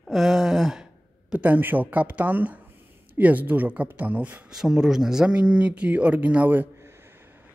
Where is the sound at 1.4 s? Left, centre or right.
Right.